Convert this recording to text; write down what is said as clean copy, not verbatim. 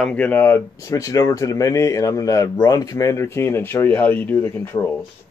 I'm gonna switch it over to the Mini and I'm gonna run Commander Keen and show you how you do the controls.